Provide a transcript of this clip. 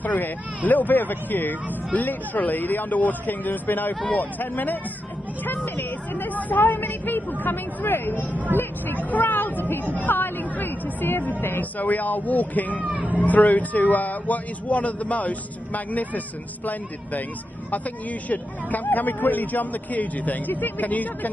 Through here, a little bit of a queue. Literally, the Underwater Kingdom has been open, what, 10 minutes? 10 minutes, and there's so many people coming through. Literally crowds of people piling through to see everything. So we are walking through to what is one of the most magnificent, splendid things. I think you should, can we quickly jump the queue, do you think? Do you think we can jump the